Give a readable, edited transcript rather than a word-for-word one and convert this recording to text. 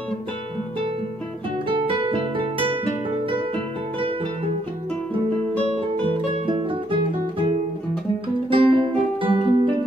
(no speech)